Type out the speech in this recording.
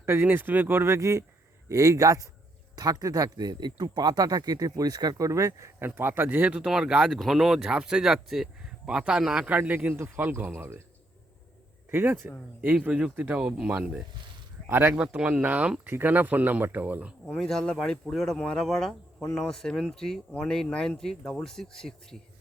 একটা জিনিস তুমি করবে কি, এই গাছ থাকতে থাকতে একটু পাতাটা কেটে পরিষ্কার করবে, কারণ পাতা যেহেতু তোমার গাছ ঘন ঝাপসে যাচ্ছে, পাতা না কাটলে কিন্তু ফল কম হবে। ঠিক আছে? এই প্রযুক্তিটা ও মানবে। আর একবার তোমার নাম, ঠিকানা, ফোন নাম্বারটা বলো। অমিত হালদার, বাড়ি পুড়িয়াটা ময়রাপাড়া, phone number 7318936663।